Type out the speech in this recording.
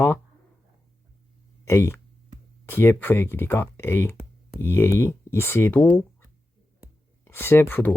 A, DF의 길이가 A, EA, EC도 CF도.